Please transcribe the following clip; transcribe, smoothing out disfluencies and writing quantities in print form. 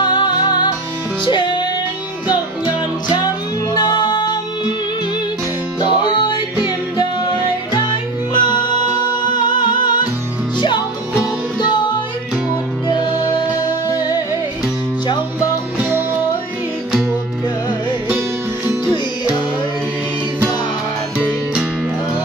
Trên cực nhọn trăm năm, tôi tìm đời đánh mất trong bóng tối cuộc đời, trong bóng tối cuộc đời. Thủy ơi và tình ơi.